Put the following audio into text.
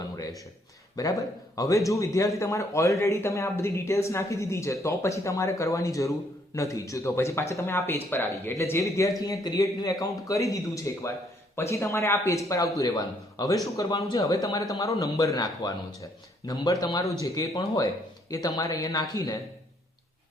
રહેશે, બરાબર? હવે જો વિદ્યાર્થી તમારે ઓલરેડી તમે આ બધી ડિટેલ્સ નાખી દીધી છે, તો પછી તમારે કરવાની જરૂર નથી. જો તો પછી પાછા તમે આ પેજ પર આવી ગયા. એટલે જે વિદ્યાર્થી અહીંયા create new account કરી દીધું છે એકવાર, પછી તમારે આ પેજ પર આવતું રહેવાનું. હવે શું કરવાનું છે? હવે તમારે તમારો નંબર નાખવાનો છે. નંબર તમારો જે કંઈ પણ હોય એ તમારે અહીંયા નાખીને.